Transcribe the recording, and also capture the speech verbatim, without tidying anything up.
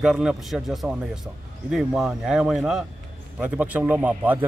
అధికారులను అప్రిషియేట్ చేస్తాం, అన్నీ చేస్తాం. ఇది మా న్యాయమైన ప్రతిపక్షంలో మా బాధ్యత.